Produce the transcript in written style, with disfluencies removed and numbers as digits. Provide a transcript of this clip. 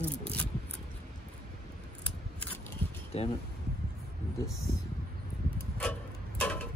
Damn it. This.